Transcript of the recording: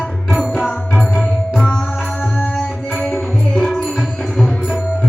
तुका म्हणे माझे हेची.